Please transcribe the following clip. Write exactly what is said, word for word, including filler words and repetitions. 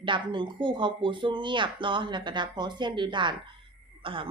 ดับหนึ่งคู่ของปู่ซุ่มเงียบเนาะแล้วก็ดับของเซียนดือด่าน อ่า